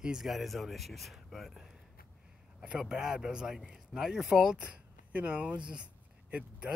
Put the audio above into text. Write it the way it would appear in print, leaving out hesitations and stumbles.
He's got his own issues, but I felt bad, but I was like, not your fault. You know, it's just, it does.